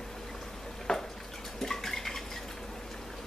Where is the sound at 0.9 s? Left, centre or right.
Left.